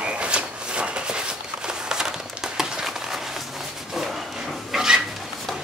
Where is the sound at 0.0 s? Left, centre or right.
Right.